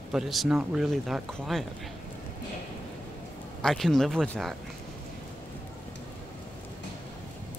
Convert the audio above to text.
But it's not really that quiet. I can live with that.